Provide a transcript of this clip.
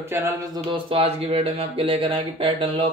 Channel में। तो दोस्तों आज की वीडियो में आपके लेकर आए कि पैटर्न लॉक।